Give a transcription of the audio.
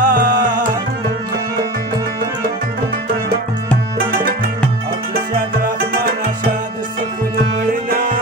او د سید رحمان شاه د سکون مینا.